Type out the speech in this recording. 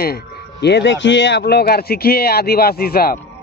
ये देखिए आप लोग और सीखिए आदिवासी सब।